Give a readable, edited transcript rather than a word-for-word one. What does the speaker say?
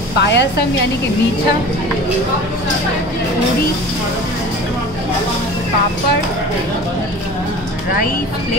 पायासम यानी कि मीठा, पूरी, पापड़, राइस।